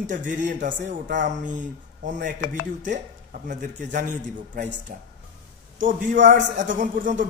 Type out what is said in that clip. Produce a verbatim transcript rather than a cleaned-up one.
তিনটা ভেরিয়েন্ট আছে, ওটা আমি অন্য একটা ভিডিওতে আপনাদেরকে জানিয়ে দিব প্রাইসটা। তো ভিউয়ার্স, এতক্ষণ পর্যন্ত।